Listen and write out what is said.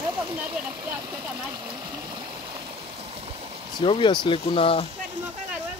Hapa kuna watu wanakuja kuchota maji huku. Si obviously kuna. Kwa tumokaga.